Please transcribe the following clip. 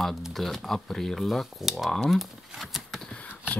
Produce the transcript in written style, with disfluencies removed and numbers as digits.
Ad aprirla qua.